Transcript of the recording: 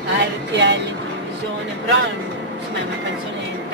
A RTL in televisione, però insomma è una canzone.